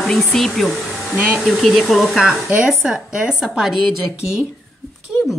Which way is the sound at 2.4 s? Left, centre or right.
Right.